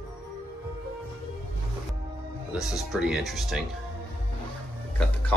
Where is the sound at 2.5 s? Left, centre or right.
Centre.